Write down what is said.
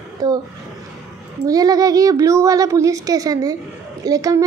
तो मुझे लगा कि ये ब्लू वाला पुलिस स्टेशन है, लेकिन मैं।